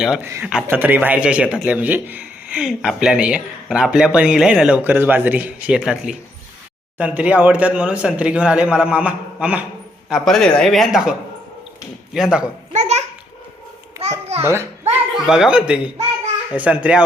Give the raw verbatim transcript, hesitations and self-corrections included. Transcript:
आत्ता तरी बाहेरच्या शेतातले, म्हणजे आपल्या नाही आहे, पण आपल्या पण येईल आहे ना लवकरच बाजरी शेतातली. संत्री आवडतात म्हणून संत्री घेऊन आले मला मामा. मामा हा, परत येत हे. विहान दाखव, विहान दाखव. बघा बघा म्हणते की हे संत्री.